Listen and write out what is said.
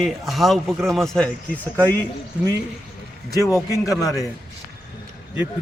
हा उपक्रम असा आहे की सकाळी तुम्ही जे वॉकिंग करणारे आहे, जे.